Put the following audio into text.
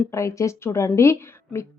Try చేసి చూడండి. మీకు.